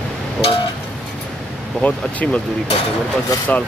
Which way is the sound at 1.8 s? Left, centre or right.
Left.